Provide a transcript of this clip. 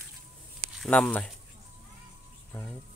5 này. Đấy.